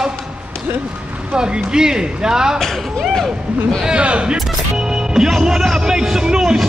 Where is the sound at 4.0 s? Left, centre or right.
Right.